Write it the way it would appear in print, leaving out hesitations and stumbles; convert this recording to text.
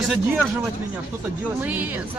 Задерживать меня, что-то делать. Ми.